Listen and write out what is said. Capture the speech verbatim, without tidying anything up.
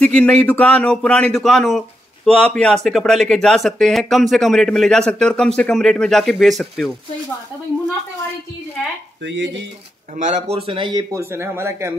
की नई दुकान हो, पुरानी दुकान हो, तो आप यहाँ से कपड़ा लेके जा सकते हैं, कम से कम रेट में ले जा सकते हो और कम से कम रेट में जाके बेच सकते हो। सही बात है भाई, मुनाफे वाली चीज है। तो ये जी हमारा पोर्शन है, ये पोर्शन है हमारा।